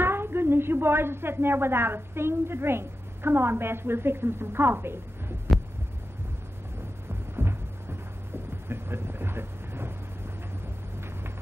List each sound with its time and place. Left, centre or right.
0.0 s speech: right
5.5 s heart sounds: centre
7.3 s a sound: right
8.6 s vehicle: right